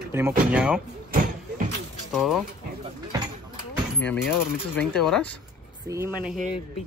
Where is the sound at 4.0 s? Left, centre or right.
Centre.